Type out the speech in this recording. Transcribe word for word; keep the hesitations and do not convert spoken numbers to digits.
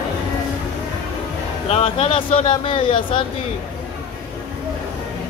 Trabajá la zona media, Santi.